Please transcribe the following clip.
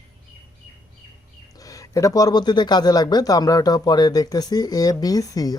এটা পরবর্তীতে কাজে লাগবে, তো আমরা ওটা পরে দেখতেছি। A B C.